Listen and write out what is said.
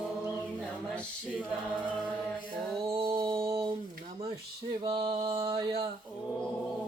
Namah Shivaya. Om Namah Shivaya.